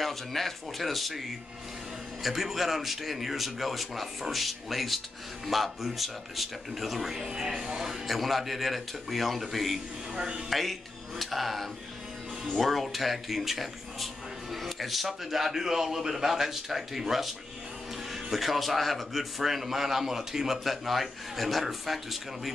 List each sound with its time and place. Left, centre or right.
0.0 s speech: centre
2.2 s speech: centre
10.1 s speech: right
10.5 s a man's voice: centre